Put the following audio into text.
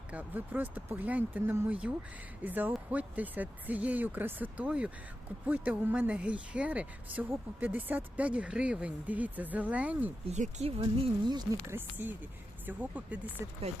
Ви просто погляньте на мою і заохотьтеся цією красотою. Купуйте у мене гейхери всього по 55 гривень. Дивіться, зелені, які вони ніжні, красиві. Всього по 55.